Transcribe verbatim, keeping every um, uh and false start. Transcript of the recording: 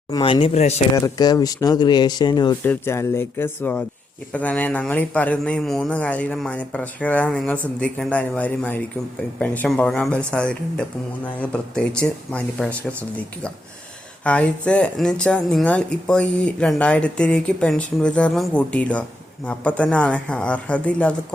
മാന്യ പ്രേക്ഷകർക്ക് Vishnu creation YouTube ചാനലിലേക്ക് സ്വാഗതം. ഇപ്പം തന്നെ ഞങ്ങൾ ഈ പറയുന്ന ഈ മൂന്ന് കാര്യങ്ങളും മാന്യപ്രേക്ഷകരായ നിങ്ങൾ ശ്രദ്ധിക്കേണ്ട അനിവാര്യമായിരിക്കും. പെൻഷൻ മുടങ്ങാൻ വരെ സാധ്യതയുണ്ട്. അപ്പോൾ മൂന്ന് കാര്യങ്ങൾ പ്രത്യേകിച്ച് മാന്യപ്രേക്ഷകർ ശ്രദ്ധിക്കുക. ആദ്യത്തെ എന്ന് വെച്ചാൽ, നിങ്ങൾ ഇപ്പോൾ ഈ രണ്ടായിരത്തിലേക്ക് പെൻഷൻ വിതരണം കൂട്ടിയല്ലോ, അപ്പം തന്നെ അർഹ അർഹതയില്ലാത്ത.